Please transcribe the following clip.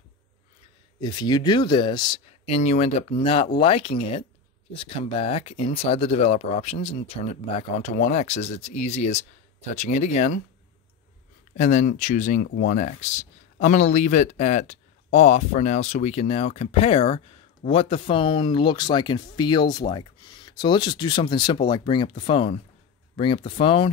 If you do this and you end up not liking it, just come back inside the developer options and turn it back onto 1x. It's easy as touching it again and then choosing 1x. I'm going to leave it at off for now so we can now compare what the phone looks like and feels like. So let's just do something simple like bring up the phone. Bring up the phone.